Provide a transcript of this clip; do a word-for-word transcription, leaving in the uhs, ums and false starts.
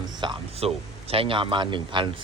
สามสูบ ใช้งานมา